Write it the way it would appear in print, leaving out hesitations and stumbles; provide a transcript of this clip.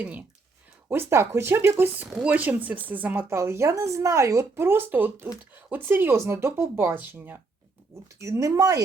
Ось так, хоча б якось скотчем це все замотали. Я не знаю, от просто, от серйозно, до побачення. От немає.